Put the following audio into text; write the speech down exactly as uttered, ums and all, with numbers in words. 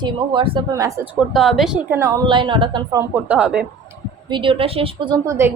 Imo হোয়াটসঅ্যাপে message করতে হবে, সেখানে online order confirm করতে হবে। ভিডিওটা শেষ পর্যন্ত দেখবেন।